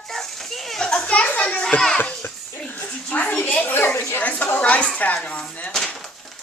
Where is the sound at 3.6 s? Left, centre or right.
Left.